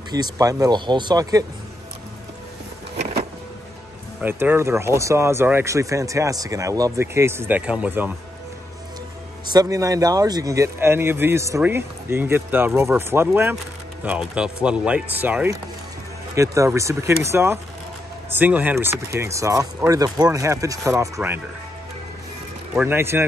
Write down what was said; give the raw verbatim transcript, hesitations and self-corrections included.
Piece bimetal hole saw kit. Right there, their hole saws are actually fantastic, and I love the cases that come with them. seventy-nine dollars, you can get any of these three. You can get the Rover flood lamp, no, the flood light, sorry. Get the reciprocating saw, single hand reciprocating saw, or the four and a half inch cutoff grinder. Or nineteen.